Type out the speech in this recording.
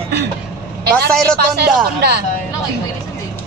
Pasay Rotonda. Rotonda.